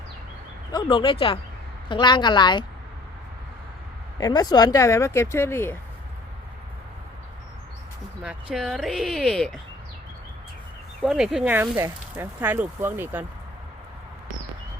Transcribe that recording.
ดกดกเลยจ้ะ ข้างล่างก็หลาย แหวนมาสวนจ้ะแหวนมาเก็บเชอรี่ หมากเชอรี่ พวกนี้คืองามแต่นะถ่ายรูปพวกนี้ก่อน